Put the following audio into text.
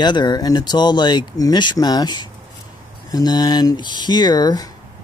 Together, and it's all like mishmash. And then here,